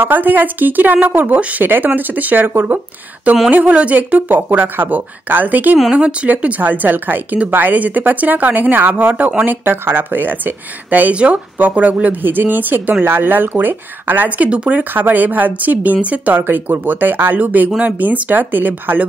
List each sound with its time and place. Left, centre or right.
0.0 s a woman's voice: right
9.1 s speech: centre
9.4 s a woman's voice: right
14.5 s speech: centre
16.3 s a woman's voice: right